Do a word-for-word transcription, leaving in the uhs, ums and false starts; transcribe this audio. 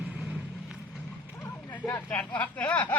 ญาติจัดวัดเด้อ